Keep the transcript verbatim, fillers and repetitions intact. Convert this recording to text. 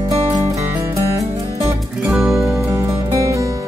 (no speech)